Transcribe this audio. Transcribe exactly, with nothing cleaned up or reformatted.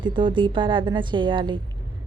దీపారాధన చేయాలి.